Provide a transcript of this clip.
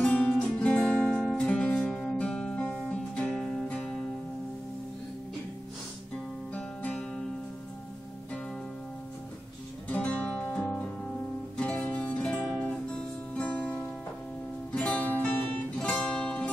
(no speech)